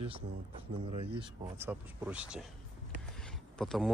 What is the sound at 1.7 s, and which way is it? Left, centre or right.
Speech, centre.